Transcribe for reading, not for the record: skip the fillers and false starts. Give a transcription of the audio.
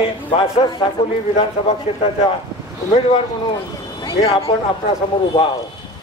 62 साकोली विधानसभा क्षेत्राच्या उमेदवार म्हणून मी आपणासमोर उभा आहोत.